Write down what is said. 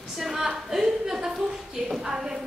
Sem að auðvelda fólki að.